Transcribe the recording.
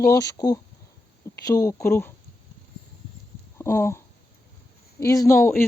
Ложку цукру. О. І знову.